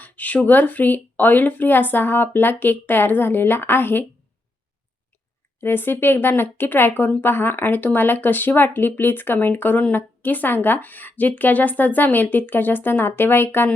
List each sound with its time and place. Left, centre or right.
0.0 s speech: centre
5.5 s speech: left